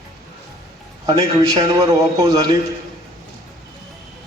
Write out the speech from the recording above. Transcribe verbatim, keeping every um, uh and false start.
अनेक विषयांवर उहापोह झाली.